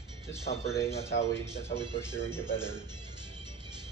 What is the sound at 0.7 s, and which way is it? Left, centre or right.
Speech, centre.